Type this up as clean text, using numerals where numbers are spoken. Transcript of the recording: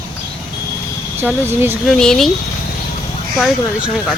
চলো জিনিসগুলো নিয়ে নিই, পরে তোমাদের সঙ্গে কথা।